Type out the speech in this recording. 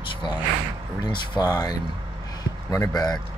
It's fine. Everything's fine. Run it back.